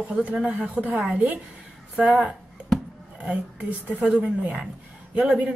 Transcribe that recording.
الملاحظات اللي أنا هاخدها عليه ف تستفادوا منه يعني. يلا بينا.